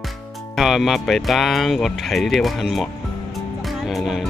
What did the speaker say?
ႁဝ်းမႃးပႆတၢင်းၵေႃႈ ထၢႆႇလႆႈဝႃႈႁၼ်မွၵ်ႇ ၼႆႉ